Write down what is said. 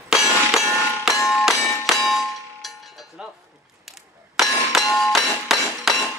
That's enough.